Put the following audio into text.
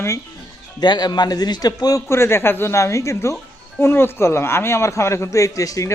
আমি মানে জিনিসটা প্রয়োগ করে দেখার জন্য আমি কিন্তু অনুরোধ করলাম। আমি আমার খামারে কিন্তু এই টেস্টিংটা।